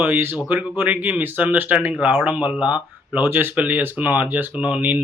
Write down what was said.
ఒకరికొకరికి misunderstanding రావడం వల్ల love చేసి పెళ్లి చేసుకున్నావు, అది చేసుకున్నావు, నేను.